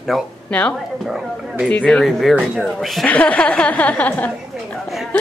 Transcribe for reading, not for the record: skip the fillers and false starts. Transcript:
No. No? No. Be very, very nervous.